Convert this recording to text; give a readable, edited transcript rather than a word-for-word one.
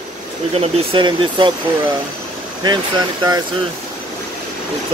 We're gonna be setting this up for hand sanitizer. It's